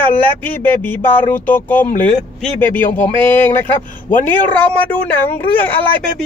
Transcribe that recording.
และพี่เบบีบารูตัวกลมหรือพี่เบบีของผมเองนะครับ วันนี้เรามาดูหนังเรื่องอะไรเบบี?